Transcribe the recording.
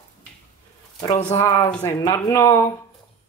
Rozházím na dno.